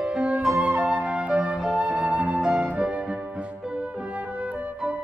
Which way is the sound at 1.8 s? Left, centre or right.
Right.